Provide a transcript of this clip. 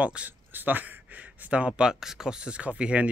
Starbucks Costa's Coffee here in the